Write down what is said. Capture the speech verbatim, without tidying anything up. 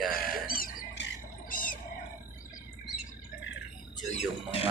Yan. So yung mga